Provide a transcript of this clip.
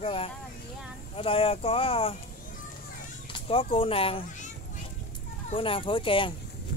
Các bạn, ở đây có cô nàng thổi kèn.